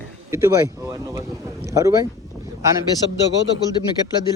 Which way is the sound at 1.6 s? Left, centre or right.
Centre.